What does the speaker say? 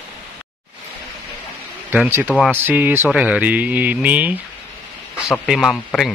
Dan situasi sore hari ini sepi mampring.